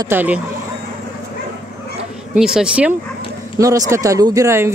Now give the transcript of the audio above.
Раскатали. Не совсем, но раскатали. Убираем.